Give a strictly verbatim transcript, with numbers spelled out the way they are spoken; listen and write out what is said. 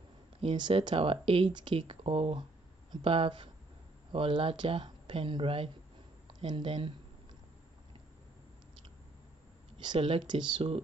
Insert our eight gig or above or larger pen drive, and then you select it so.